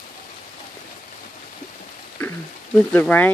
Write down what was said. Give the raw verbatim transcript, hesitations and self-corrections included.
With the rain.